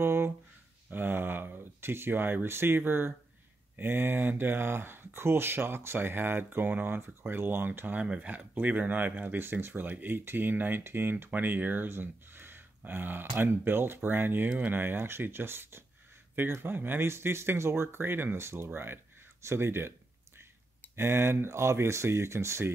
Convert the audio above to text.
TQI receiver, and cool shocks I had going on for quite a long time. I've had, believe it or not, I've had these things for like 18, 19, 20 years, and unbuilt, brand new, and I actually just figured, fine, man, these things will work great in this little ride. So they did. And obviously you can see